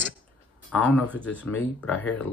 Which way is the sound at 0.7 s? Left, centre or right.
Centre.